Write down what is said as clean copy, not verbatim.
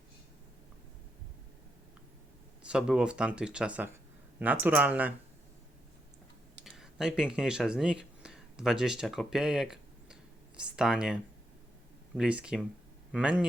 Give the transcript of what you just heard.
Co było w tamtych czasach naturalne. Najpiękniejsza z nich, 20 kopiejek w stanie bliskim.